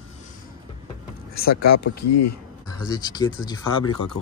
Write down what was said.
Essa capa aqui, as etiquetas de fábrica, ó, que eu